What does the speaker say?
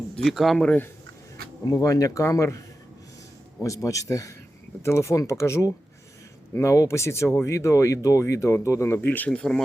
Дві камери, омивання камер. Ось бачите, телефон покажу. На описі цього відео і до відео додано більше інформації.